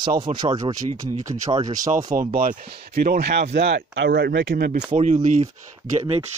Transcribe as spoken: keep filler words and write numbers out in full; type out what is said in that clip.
Cell phone charger, which you can you can charge your cell phone. But if you don't have that, I recommend before you leave, get make sure.